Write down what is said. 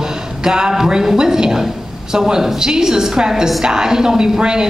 God bring with him? So when Jesus cracked the sky, he's going to be bringing